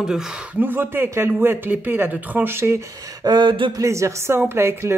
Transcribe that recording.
De nouveauté avec l'alouette, l'épée là de tranchée, de plaisir simple avec